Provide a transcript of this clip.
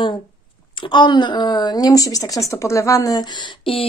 On nie musi być tak często podlewany i